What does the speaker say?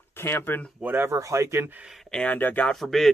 camping, whatever, hiking, and God forbid